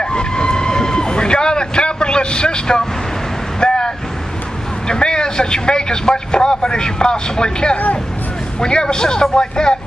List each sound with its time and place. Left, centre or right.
0.0 s vehicle: left
4.8 s a man's voice: left
7.7 s speech: left
8.5 s a man's voice: left